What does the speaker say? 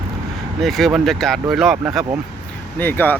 นี่คือบรรยากาศโดยรอบนะครับผม นี่ก็